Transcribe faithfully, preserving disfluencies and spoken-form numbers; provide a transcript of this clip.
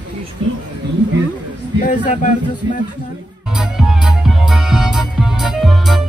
To jest za bardzo smaczne.